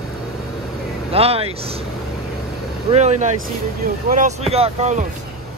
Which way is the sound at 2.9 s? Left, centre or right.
Right.